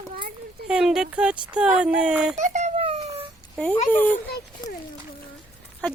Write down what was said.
Hem de kaç tane. Evet.